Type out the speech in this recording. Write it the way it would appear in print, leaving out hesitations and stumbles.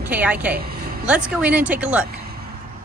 KIK. Let's go in and take a look.